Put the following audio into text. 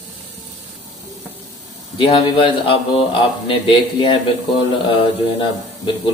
जी हाँ व्यूअर्स, अब आपने देख लिया है बिल्कुल जो है ना बिल्कुल।